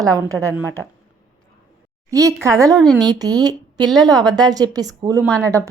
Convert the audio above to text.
అలా ఉంటాడనమాట. ఈ కథలోని నీతి, పిల్లలు అబద్ధాలు చెప్పి స్కూలు మానడం.